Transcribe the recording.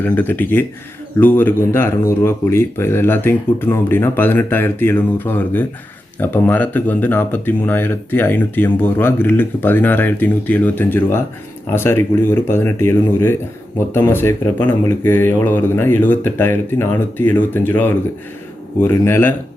ரெண்டு தட்டிக்கு. லூவருக்கு வந்து 600 ரூவா கூலி. இப்போ இது எல்லாத்தையும் கூட்டணும் அப்படின்னா 18,700 ரூவா வருது. அப்போ மரத்துக்கு வந்து 43,580 ரூபா, கிரில்லுக்கு 16,175 ரூபா, ஆசாரி கூலி ஒரு 18,700. மொத்தமாக சேர்க்குறப்ப நம்மளுக்கு எவ்வளோ வருதுன்னா 78,475 ரூபா வருது. ஒரு நிலை.